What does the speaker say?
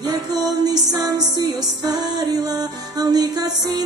Vjekovni san si ostvarila, al nikad si.